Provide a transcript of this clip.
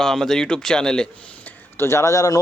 আমাদের ইউটিউব চ্যানেলে। তো যারা যারা